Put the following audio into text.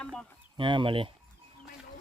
งามมาเลย